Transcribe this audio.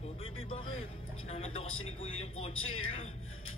Oh, baby, bakit? Ginamit daw kasi ni Kuya yung kotse.